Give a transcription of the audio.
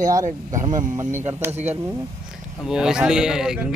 यार घर में मन नहीं करता ऐसी गर्मी में। वो इसलिए।